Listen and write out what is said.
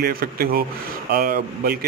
ले सकते हो, बल्कि।